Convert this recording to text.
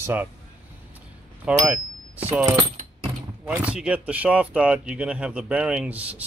Out. Alright, so once you get the shaft out, you're going to have the bearings.